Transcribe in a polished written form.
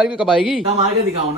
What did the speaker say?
भी कब आएगी? मार के दिखाओ।